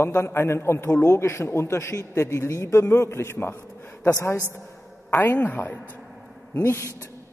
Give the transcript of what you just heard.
Sondern einen ontologischen Unterschied, der die Liebe möglich macht. Das heißt, Einheit, nicht.